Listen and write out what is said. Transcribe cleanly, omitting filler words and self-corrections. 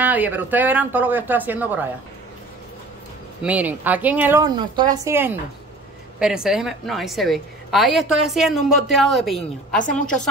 Nadie, pero ustedes verán todo lo que yo estoy haciendo por allá. Miren, aquí en el horno estoy haciendo. Espérense, déjenme. No, ahí se ve. Ahí estoy haciendo un volteado de piña. Hace muchos